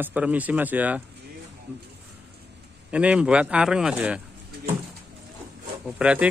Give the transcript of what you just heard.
Mas, permisi Mas ya. Ini buat areng Mas ya. Oh, berarti